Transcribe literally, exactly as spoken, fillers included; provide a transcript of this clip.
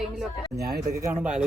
ടൈമിലൊക്കെ. ഞാൻ ഇതൊക്കെ കാണുമ്പോൾ.